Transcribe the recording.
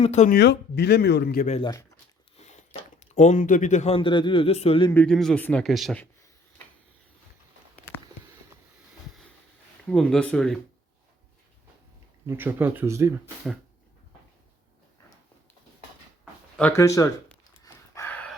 Mi tanıyor bilemiyorum gebeler. Onu da bir de Handra de söyleyeyim, bilgimiz olsun arkadaşlar. Bunu da söyleyeyim. Bunu çöpe atıyoruz değil mi? Heh. Arkadaşlar.